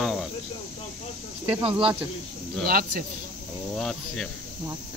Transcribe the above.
Стефан Злачев. Да. Лацев. Лацев. Лацев.